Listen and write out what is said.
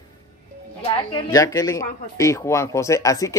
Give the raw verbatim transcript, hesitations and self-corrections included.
Jacqueline, Jacqueline Juan José. Y Juan José. Así que